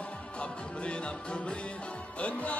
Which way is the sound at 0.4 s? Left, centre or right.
Left.